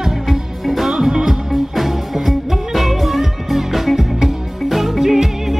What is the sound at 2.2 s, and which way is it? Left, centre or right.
Music, centre.